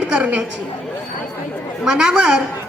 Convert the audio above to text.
करण्याची मनावर.